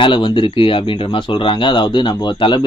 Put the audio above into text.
மேலே வந்திருக்கு அப்படின்ற மாதிரி சொல்கிறாங்க. அதாவது நம்ம தளபதி.